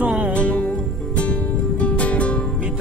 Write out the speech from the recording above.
Sono.